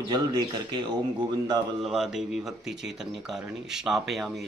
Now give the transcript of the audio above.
जल दे करके ओम गोविंदा वल्लभा देवी भक्ति चैतन्य कारिणी स्नापयामि।